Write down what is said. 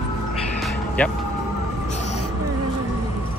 Yep.